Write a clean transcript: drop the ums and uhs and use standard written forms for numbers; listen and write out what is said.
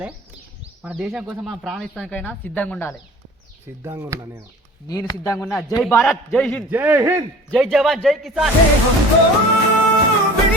మన దేశం కోసం మనం ప్రాణిస్తానికైనా సిద్ధంగా ఉండాలి. సిద్ధంగా ఉన్నా నేను. నేను సిద్ధంగా ఉన్నా. జై భారత్, జై హింద్. జై హింద్. జై జవాన్, జై కిసాన్.